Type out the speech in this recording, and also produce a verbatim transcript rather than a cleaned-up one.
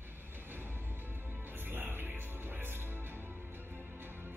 As loudly as the rest.